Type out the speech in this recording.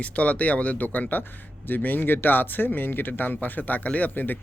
নিচতলাতেই আমাদের দোকানটা। যে মেইন গেটটা আছে, মেইন গেটের ডান পাশে তাকালেই আপনি দেখতে